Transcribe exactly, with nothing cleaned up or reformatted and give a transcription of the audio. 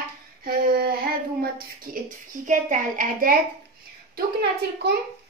هذوما التفكيكات تاع الاعداد. دوك نعطيلكم.